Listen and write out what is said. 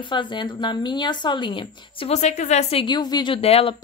Fazendo na minha solinha. Se você quiser seguir o vídeo dela,